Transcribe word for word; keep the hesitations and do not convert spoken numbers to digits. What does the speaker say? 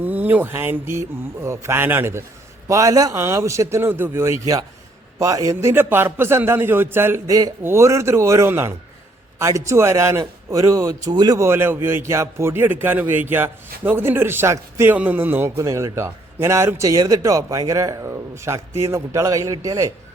കുഞ്ഞു ഹാൻഡി ഫാനാണിത്. പല ആവശ്യത്തിനും ഇത് ഉപയോഗിക്കുക. എന്തിന്റെ പർപ്പസ് എന്താണെന്ന് ചോദിച്ചാൽ ഇത് ഓരോരുത്തരും ഓരോന്നാണ്. അടിച്ചു വരാൻ ഒരു ചൂല് പോലെ ഉപയോഗിക്കുക, പൊടിയെടുക്കാൻ ഉപയോഗിക്കുക. നോക്കുന്നതിന്റെ ഒരു ശക്തി ഒന്നൊന്ന് നോക്കൂ നിങ്ങൾ കേട്ടോ. ഇങ്ങനെ ആരും ചെയ്യരുത് കേട്ടോ. ഭയങ്കര ഏഹ്, ശക്തി എന്ന് കുട്ടികളെ കയ്യിൽ കിട്ടിയാലേ.